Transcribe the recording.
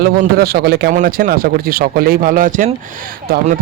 Hello বন্ধুরা, সকলে কেমন আছেন? আশা করছি সকলেই ভালো আছেন। তো আপনাদের